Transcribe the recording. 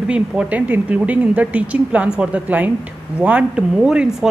Be important including in the teaching plan for the client. Want more information.